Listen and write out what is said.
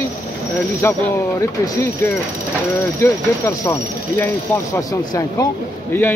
Nous avons repêché deux personnes. Il y a une femme de 65 ans, il y a